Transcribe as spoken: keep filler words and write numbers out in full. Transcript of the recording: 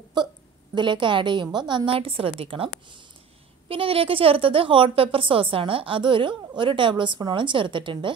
ഉപ്പ് ഇതിലേക്ക് ആഡ് ചെയ്യുമ്പോൾ നന്നായിട്ട് ശ്രദ്ധിക്കണം. പിന്നെ ഇതിലേക്ക് ചേർത്തത് ഹോട്ട് പെപ്പർ സോസാണ്. അതൊരു ഒരു ടേബിൾ സ്പൂണോളം ചേർത്തിട്ടുണ്ട്.